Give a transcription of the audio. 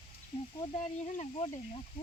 હું કોદાળી હે ને ગોડે નાખું.